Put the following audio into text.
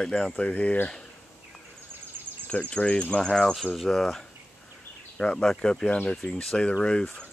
Right down through here. Took trees. My house is right back up yonder if you can see the roof.